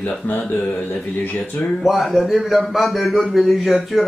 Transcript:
Développement de la villégiature. Ouais, le développement de l'eau de villégiature.